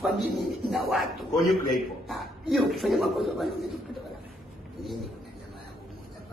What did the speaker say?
Kwa mimi na watu. Kwa hiyo nuclear ipo. Ah, hiyo ukifanya makosa bwana unaweza kupata bwana. Mimi kuna jamaa yangu mmoja.